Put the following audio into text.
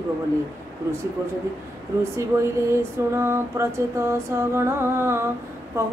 ବୋଲି ଋଷି କହୁଛନ୍ତି। ଋଷି ବୋଇଲେ ଶୁଣ ପ୍ରଚେତସଗଣ।